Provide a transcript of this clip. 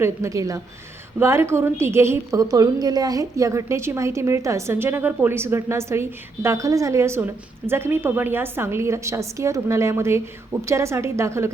प्रयत्न केला. वार करून तिघेही पळून गेले आहेत. या घटनेची माहिती मिळताच संजयनगर पोलीस घटनास्थळी दाखल झाले असून जखमी पवन यास सांगली शासकीय रुग्णालयामध्ये उपचारासाठी दाखल.